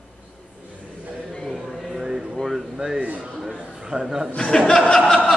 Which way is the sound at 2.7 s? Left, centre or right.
Centre.